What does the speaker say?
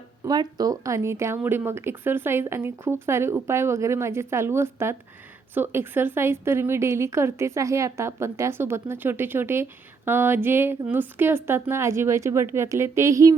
वाटतो आणि त्यामुळे मग एक्सरसाइज आणि खूप सारे उपाय वगैरे माझे चालू असतात. सो एक्सरसाइज तरी मी डेली करतेच आहे आता, पण त्यासोबत ना छोटे छोटे जे नुस्खे असतात ना आजीबाईचे बटव्यातले, तेही.